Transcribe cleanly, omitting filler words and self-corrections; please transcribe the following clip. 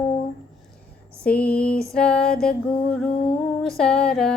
શ્રી સદગુરુ શરણ.